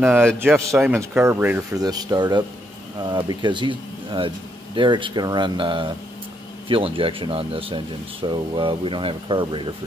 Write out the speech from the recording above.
Jeff Simon's carburetor for this startup because Derek's going to run fuel injection on this engine, so we don't have a carburetor for